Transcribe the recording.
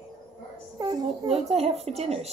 What did I have for dinner?